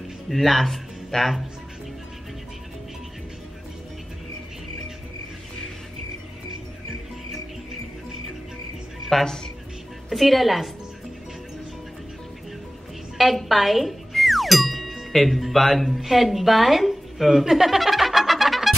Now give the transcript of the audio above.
Last, ha? Pass. Sige na, last. Egg pie? Headband. Headband? Oh.